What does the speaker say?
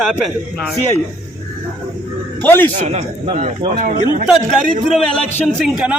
ఆపారు CI police. ఇంత దరిద్రం ఎలక్షన్స్ ఇంకా.